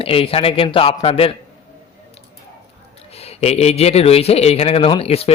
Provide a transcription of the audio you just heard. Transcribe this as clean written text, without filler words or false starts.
এইখানে কিন্তু আপনাদের এই যেটি রয়েছে, এইখানে কিন্তু দেখুন।